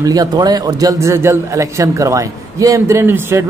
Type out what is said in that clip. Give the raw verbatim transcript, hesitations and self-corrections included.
असम्बलियाँ तोड़ें और जल्द से जल्द इलेक्शन करवाएं। ये अहम तरीन स्टेटमेंट।